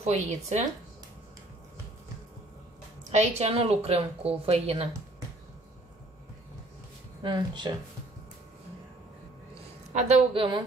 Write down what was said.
Foiță. Aici nu lucrăm cu făină. Așa. Adăugăm în